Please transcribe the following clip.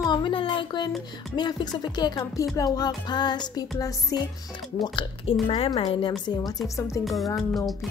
I not like when me I fix up a cake and people are walk past, people are see. What in my mind, I'm saying, what if something go wrong now?